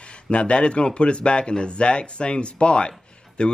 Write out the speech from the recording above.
Now that is going to put us back in the exact same spot that we